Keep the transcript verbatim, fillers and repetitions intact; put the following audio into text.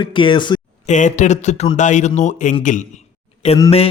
Case ഏറ്റെടുത്തിട്ടുണ്ടായിരുന്നു എങ്കിൽ എന്നേ.